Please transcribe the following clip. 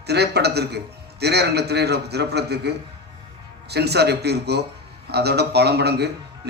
திரைப்படத்திற்கு திரையரங்கில் திரைப்படத்துக்கு சென்சார் எப்படி இருக்கோ அதோட பல மடங்கு.